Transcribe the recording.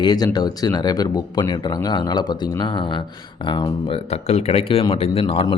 ஏஜென்ட்டை வச்சு நிறைய பேர் புக் பண்ணிடுறாங்க. அதனால் பார்த்தீங்கன்னா தக்கல் கிடைக்கவே மாட்டேங்குது. நார்மல்.